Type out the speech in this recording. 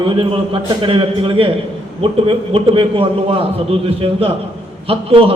ಯೋಜನೆಗಳು ಕಟ್ಟ ಕಡೆ ವ್ಯಕ್ತಿಗಳಿಗೆ ಮುಟ್ಟಬೇಕು ಅನ್ನುವ ಸದುದ್ದೇಶದಿಂದ 10.